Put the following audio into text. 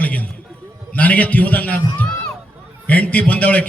ನನಗೆ ತಿವ್ದಂಗ ಆಗ್ಬಿಡ್ತು. ಹೆಂಡತಿ ಬಂದವಳೆ.